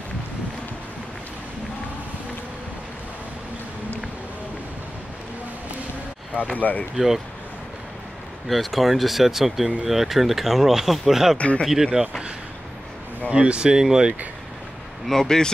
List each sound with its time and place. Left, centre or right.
6.5 s speech: left
8.5 s speech: centre
11.3 s speech: left
11.6 s speech: centre
13.3 s speech: right
15.0 s speech: centre